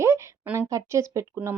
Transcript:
మనం కట్ చేసి పెట్టుకున్న.